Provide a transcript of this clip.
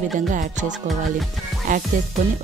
విధంగా యాడ్ చేసుకోవాలి. యాడ్ చేసుకొని